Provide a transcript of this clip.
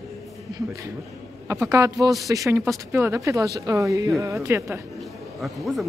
Спасибо. А пока от ВОЗ еще не поступило, да, Нет, ответа? От ВОЗа.